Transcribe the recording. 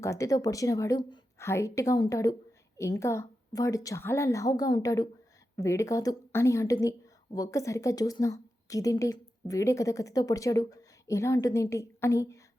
కత్తితో పొడిచిన వాడు హైట్గా ఉంటాడు, ఇంకా వాడు చాలా లావుగా ఉంటాడు, వీడు కాదు అని అంటుంది. ఒక్కసారిగా జ్యోత్స్న ఇదేంటి వీడే కదా కత్తితో పొడిచాడు, ఇలా అంటుందేంటి అని.